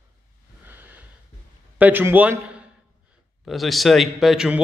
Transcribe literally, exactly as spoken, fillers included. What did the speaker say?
Bedroom one, as I say, bedroom one.